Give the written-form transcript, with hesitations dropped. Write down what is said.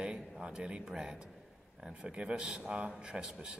Our daily bread, and forgive us our trespasses.